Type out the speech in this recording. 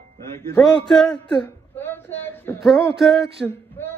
Protector. Protection.